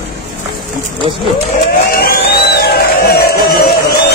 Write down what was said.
Mheshimiwa.